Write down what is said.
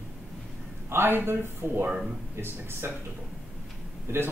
Either form is acceptable. Det är det som